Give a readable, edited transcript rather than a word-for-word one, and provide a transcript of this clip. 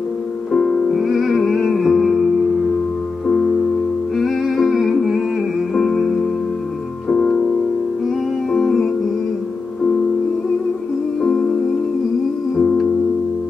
Mm-hmm. Mm-hmm. Mm-hmm.